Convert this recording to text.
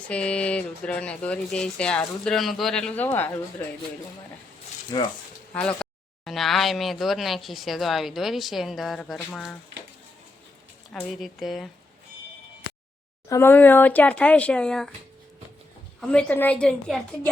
છે રુદ્રને દોરી દે છે. આ રુદ્રનું દોરેલું જોવો, આ રુદ્ર એ દોર્યું મારે. હાલો, અને આ મેં દોર નાખી છે, તો આવી દોરી છે અંદર ઘરમાં આવી રીતે. મમ્મી હવે તૈયાર થાય છે અહીંયા. અમે તો નાઈ ધોઈને તૈયાર થઈ ગયા.